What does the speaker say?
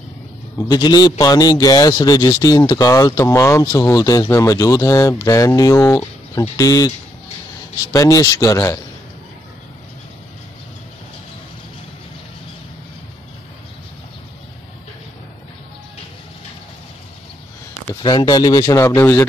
बिजली, पानी, gas, registry, इंतकाल तमाम सहूलतें इसमें मौजूद हैं। Brand new antique Spanish घर है। फ्रंट एलिवेशन आपने विजिट।